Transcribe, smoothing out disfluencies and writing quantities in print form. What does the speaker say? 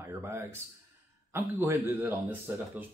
Airbags. I'm gonna go ahead and do that on this setup as